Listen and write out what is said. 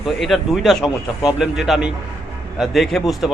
তো এটার দুইটা সমস্যা, প্রবলেম যেটা আমি দেখে বুঝতে।